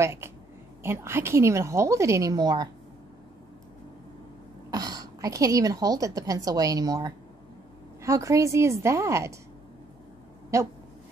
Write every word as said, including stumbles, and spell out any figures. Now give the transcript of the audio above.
And I can't even hold it anymore. Ugh, I can't even hold it the pencil way anymore. How crazy is that? Nope.